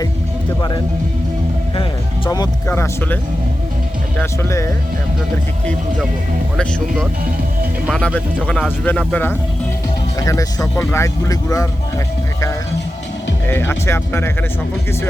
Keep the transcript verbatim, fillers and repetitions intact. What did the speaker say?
ঘুরতে পারেন। হ্যাঁ, চমৎকার আসলে। এটা আসলে আপনাদেরকে কি বুঝাবো, অনেক সুন্দর। মানাবেতে যখন আসবেন আপনারা, এখানে সকল রাইডগুলি ঘোরার আছে আপনার এখানে সকল কিছু।